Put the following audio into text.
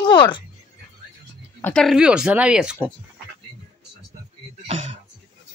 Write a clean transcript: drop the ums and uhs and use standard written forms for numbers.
Егор! Оторвешь занавеску.